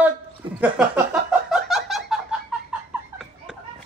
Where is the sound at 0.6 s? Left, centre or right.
Centre.